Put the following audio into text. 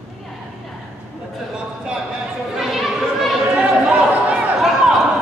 That's it, lots of time.